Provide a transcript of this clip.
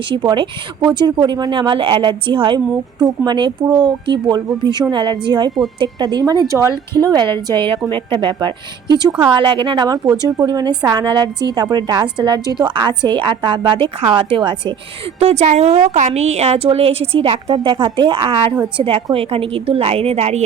বেশি পড়ে, প্রচুর পরিমাণে আমার অ্যালার্জি হয়, মুখ টুক মানে পুরো কি বলবো ভীষণ অ্যালার্জি হয় প্রত্যেকটা দিন, মানে জল খেলেও অ্যালার্জি হয়, এরকম একটা ব্যাপার। কিছু খাওয়া লাগে না। আর আমার প্রচুর পরিমাণে সান অ্যালার্জি, তারপরে ডাস্ট অ্যালার্জি তো আছেই, আর তার বাদে খাওয়াতেও আছে। তো যাই হোক, আমি চলে এসেছি ডাক্তার দেখাতে। আর হচ্ছে দেখো এখানে কিন্তু লাইনে দাঁড়িয়ে।